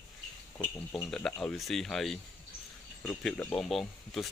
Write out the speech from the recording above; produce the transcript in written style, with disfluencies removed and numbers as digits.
គាត់កំពុងតែដាក់ឲ្យវាស៊ីហើយរូបភាពដែលបងបងទស្ស